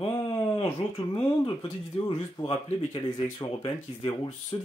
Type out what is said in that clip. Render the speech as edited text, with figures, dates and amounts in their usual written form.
Bonjour tout le monde, petite vidéo juste pour rappeler qu'il y a les élections européennes qui se déroulent ce